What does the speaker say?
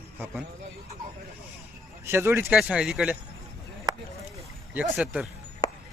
हा पण ह्या जोडीच काय सांगायची इकडे? 170.